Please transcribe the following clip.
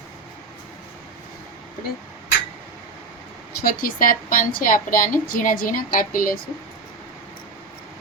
આપણે 6 થી 7 પાન છે, આપણે આને ઝીણા ઝીણા કાપી લેશું.